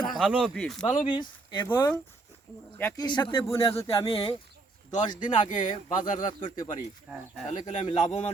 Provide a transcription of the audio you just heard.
ভালো বীজ, ভালো বীজ। এবং একই সাথে বুনে যদি আমি 10 দিন আগে বাজারজাত করতে পারি, তাহলে আমি লাভবান।